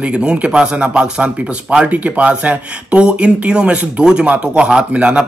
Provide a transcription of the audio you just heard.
League नून के पास है, ना पाकिस्तान पीपल्स पार्टी के पास है। तो इन तीनों में से दो जमातों को हाथ मिलाना।